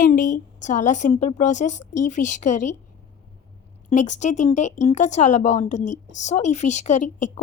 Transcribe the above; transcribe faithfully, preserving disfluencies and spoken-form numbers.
అండి, చాలా simple process. ఈ fish curry next day తింటే ఇంకా చాలా బాగుంటుంది. సో ఈ ఫిష్ కర్రీ ఎక్కువ.